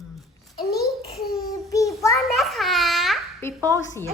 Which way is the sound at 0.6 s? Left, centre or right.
Left.